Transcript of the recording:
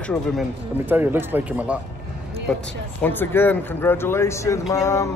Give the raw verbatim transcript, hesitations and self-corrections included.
Of him, and let me tell you, it looks like him a lot. But once again, congratulations, Mom.